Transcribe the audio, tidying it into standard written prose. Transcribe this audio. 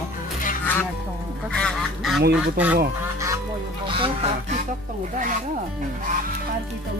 Moyur bo tongo. Moyur bo tongo, turkey tok tongo da naro. Turkey tongo.